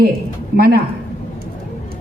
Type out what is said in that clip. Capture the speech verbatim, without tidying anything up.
మన.